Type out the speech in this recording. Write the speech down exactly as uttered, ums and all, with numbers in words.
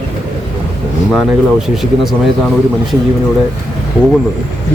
മൂന്നാനകൾ അവശേഷിക്കുന്ന സമയത്താണ് ഒരു മനുഷ്യജീവനിവിടെ പോകുന്നത്.